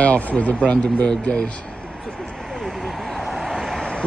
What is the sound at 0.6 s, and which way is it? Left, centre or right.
Speech, left.